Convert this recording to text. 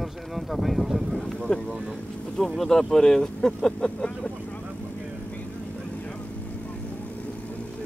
Não está bem, Estou contra a parede.